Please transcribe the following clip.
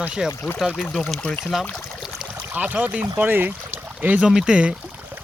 ভুট্টার বীজ রোপণ করেছিলাম। 18 দিন পরে এই জমিতে।